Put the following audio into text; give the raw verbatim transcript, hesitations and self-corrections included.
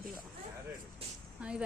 ఇవి.